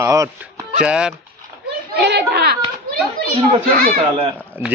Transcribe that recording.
8, 4।